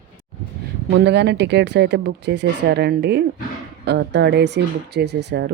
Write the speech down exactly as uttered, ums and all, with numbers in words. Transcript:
ముందుగానే టికెట్స్ అయితే book చేసేసారండి. Third AC book చేసేసారు.